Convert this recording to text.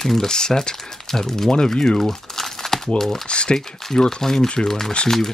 The set that one of you will stake your claim to and receive